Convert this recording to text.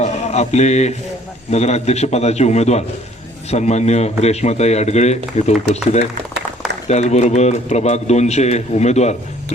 आपले नगराध्यक्षपदाचे उमेदवार सन्मान्य रेश्माताई अडगळे इथं उपस्थित आहेत. त्याचबरोबर प्रभाग 2चे उमेदवार.